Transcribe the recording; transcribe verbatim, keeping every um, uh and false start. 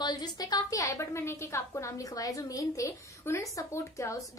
थे, काफी आए, बट मैंने एक एक आपको नाम लिखवाया जो मेन थे, उन्होंने सपोर्ट किया उस।